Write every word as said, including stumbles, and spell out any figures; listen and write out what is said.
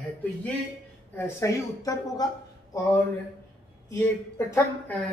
है। तो ये सही उत्तर होगा और ये प्रथम।